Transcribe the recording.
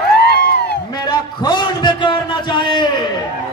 मेरा खून बेकार ना जाए।